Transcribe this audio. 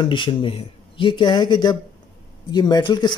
Condition में है। ये क्या है कि जब ये मेटल के।